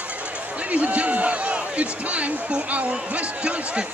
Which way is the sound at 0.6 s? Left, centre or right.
Right.